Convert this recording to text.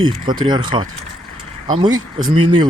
Патріархат. А ми змінили.